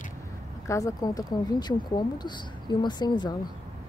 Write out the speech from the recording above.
A casa conta com 21 cômodos e uma senzala.